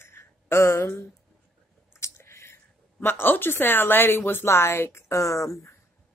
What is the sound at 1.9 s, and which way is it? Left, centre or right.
A woman's voice, left.